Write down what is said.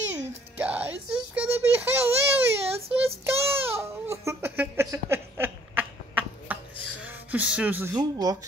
Guys, it's gonna be hilarious. Let's go. Seriously, who walked?